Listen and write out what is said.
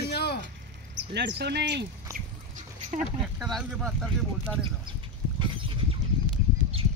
લડશો નહીં. ટ્રેક્ટર આવ્યું છે પણ અત્યારે કઈ બોલતા નહીં.